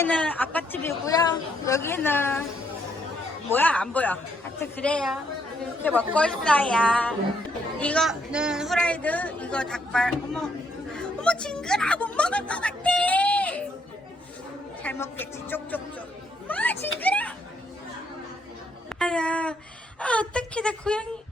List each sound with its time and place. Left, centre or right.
0.0 s a woman's voice: centre
3.5 s a man's voice: centre
14.8 s a woman's voice: centre
18.9 s a man's voice: centre